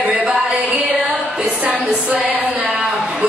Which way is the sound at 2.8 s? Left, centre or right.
Centre.